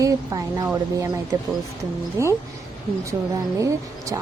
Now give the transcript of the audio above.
పైన ఒడిబియ్యం అయితే పోస్తుంది చూడండి.